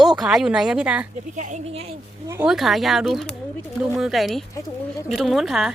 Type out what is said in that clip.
โอ้ขาอยู่ไหนอะพี่ตา เดี๋ยวพี่แกะเองพี่แงะเองพี่แงะ โอ้ยขายาวดู พี่ถุงมือพี่ถุง ดูมือไก่นี่ ใช้ถุงมือใช้ถุง อยู่ตรงนู้นขา